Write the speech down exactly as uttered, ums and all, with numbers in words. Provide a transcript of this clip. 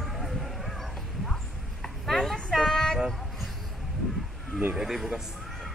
Mama Sad. Hindi. Pwede bukas.